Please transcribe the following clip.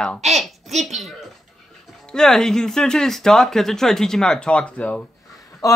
Hey, Zippy. Yeah, he can search his talk, because I try to teach him how to talk, though.